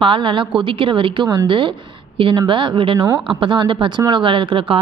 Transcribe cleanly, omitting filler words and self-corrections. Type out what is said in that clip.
பால் நல்லா கொதிக்கிற வரைக்கும் வந்து இதை நம்ம விடணும். அப்போ தான் வந்து பச்சை மிளகாயில் இருக்கிற